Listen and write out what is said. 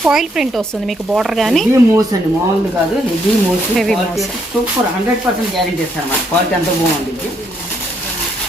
Foil print వస్తుంది మీకు border కానీ. హెవీ మోస్ అండి, మామూలు కాదు, హెవీ మోస్. Heavy. Quality super, 100% guarantee ఇస్తారు అన్నమాట. క్వాలిటీ ఎంత బాగుంది.